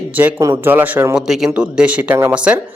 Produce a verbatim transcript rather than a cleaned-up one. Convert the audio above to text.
যে কোনো জলাশয়ের মধ্যে কিন্তু দেশি ট্যাংরা মাছের।